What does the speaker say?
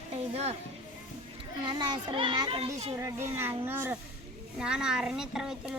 5. ನನ್ನ ಹೆಸರು ವಿನಾಯಕ ರೆಡ್ಡಿ ಶಿವರೆಡ್ಡಿ ನಾಗನೂರ್. ನಾನು ಆರನೇ ತರಗತಿಯಲ್ಲಿ.